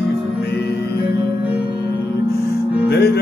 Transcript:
Me. They